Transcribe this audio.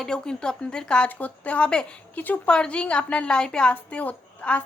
কিন্তু আপনাদের কাজ করতে হবে। কিছু পার্জিং আপনার লাইফে আসতে।